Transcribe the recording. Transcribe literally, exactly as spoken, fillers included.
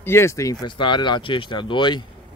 Este infestare la aceștia doi.